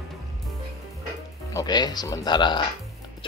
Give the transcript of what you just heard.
Oke, sementara.